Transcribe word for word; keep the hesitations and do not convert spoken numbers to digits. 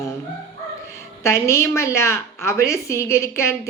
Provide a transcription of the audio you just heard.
തന്നെയുമല്ല, അവരെ സ്വീകരിക്കാൻ.